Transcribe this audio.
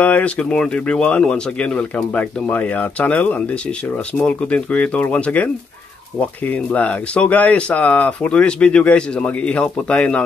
Guys, good morning to everyone. Once again, welcome back to my channel, and this is your small content creator once again, Joaquin Vlog. So guys, for today's video guys, is mag-iihaw po tayo ng